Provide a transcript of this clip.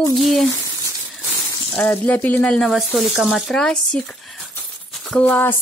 Для пеленального столика матрасик. Класс.